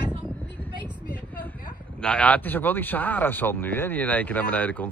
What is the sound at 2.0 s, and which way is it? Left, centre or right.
Speech, left.